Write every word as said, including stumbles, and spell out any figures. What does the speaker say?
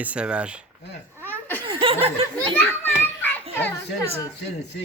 Sever. Hadi. Hadi sen, sen, sen.